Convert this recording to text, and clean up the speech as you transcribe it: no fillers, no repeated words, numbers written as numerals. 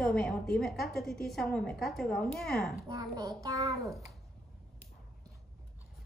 Chờ mẹ một tí, mẹ cắt cho Titi xong rồi mẹ cắt cho gấu nha. Dạ mẹ cho.